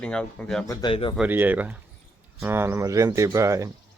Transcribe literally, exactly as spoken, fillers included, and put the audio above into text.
આવતું નથી. આ બધા તો ફરી આવ્યા. હા, અને અમારે જયંતિભાઈ.